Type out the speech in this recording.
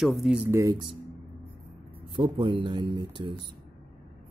Of these legs 4.9 meters.